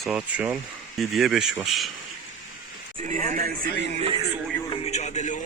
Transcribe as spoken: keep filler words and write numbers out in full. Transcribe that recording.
Saat şu an yediye beş var. Seni hemen sevinme. Soğuyorum mücadele.